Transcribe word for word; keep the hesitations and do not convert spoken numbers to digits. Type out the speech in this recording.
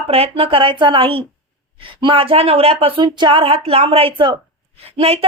प्रयत्न करायचा नाही. माझ्या नवऱ्यापासून चार हात लांब राहायचं, नाहीतर.